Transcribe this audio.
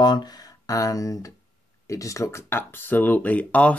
And it just looks absolutely awesome.